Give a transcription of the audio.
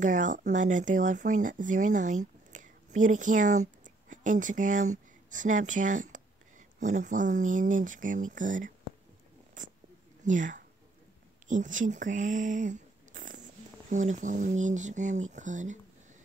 Girl, Amanda 31409, Beautycam, Instagram, Snapchat. Want to follow me on Instagram, you could. Yeah. Instagram. If you want to follow me on Instagram, you could.